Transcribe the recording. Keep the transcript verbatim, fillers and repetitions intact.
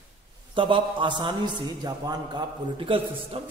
तब आप आसानी से जापान का पॉलिटिकल सिस्टम।